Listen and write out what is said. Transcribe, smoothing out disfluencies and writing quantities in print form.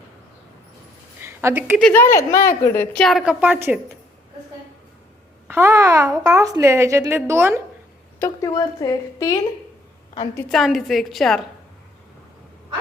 आधी किती झाल्यात माझ्याकडं? चार का पाच आहेत. हा हो का, असले ह्याच्यातले दोन, तो ती वरचे एक तीन आणि ती चांदीचं एक चार.